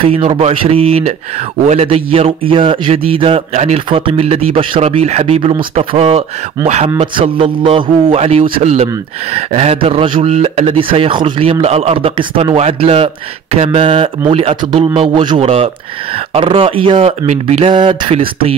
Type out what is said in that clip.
2024، ولدي رؤيا جديدة عن الفاطمي الذي بشر به الحبيب المصطفى محمد صلى الله عليه وسلم، هذا الرجل الذي سيخرج ليملأ الأرض قسطا وعدلا كما ملئت ظلما وجورا. الرائية من بلاد فلسطين.